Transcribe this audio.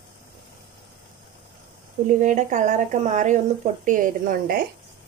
ഉലുവയുടെ കളറൊക്കെ മാറി ഒന്ന് പൊട്ടി വരുന്നുണ്ട്.